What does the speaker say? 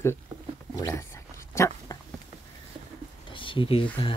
紫ちゃん。シルバー。